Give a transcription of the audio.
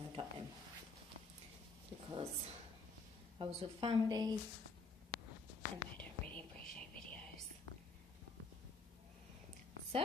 Time because I was with family and they don't really appreciate videos. So.